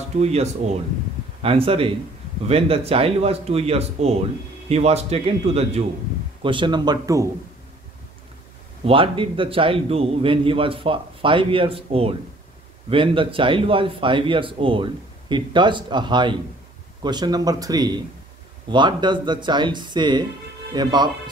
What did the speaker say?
2 years old? Answer is, when the child was 2 years old, he was taken to the zoo. Question number 2. What did the child do when he was 5 years old? When the child was 5 years old, he touched a hive. Question number 3. What does the child say